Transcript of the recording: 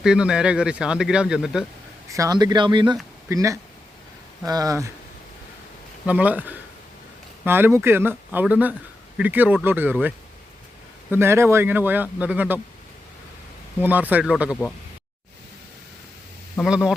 നിന്ന് നേരെ കയറി ശാന്തിഗ്രാം ചെന്നിട്ട് ശാന്തിഗ്രാമിൽ നിന്ന് പിന്നെ നമ്മൾ നാലുമുക്ക് ചെന്ന് അവിടുന്ന് ഇടുക്കി റോഡിലോട്ട് കയറുവേ. ഇത് നേരെ പോയാൽ ഇങ്ങനെ പോയാൽ നെടുങ്കണ്ടം മൂന്നാർ സൈഡിലോട്ടൊക്കെ പോവാം. നമ്മൾ.